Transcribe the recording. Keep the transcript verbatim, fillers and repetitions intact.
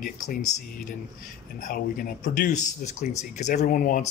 Get clean seed and, and how are we gonna produce this clean seed? 'Cause everyone wants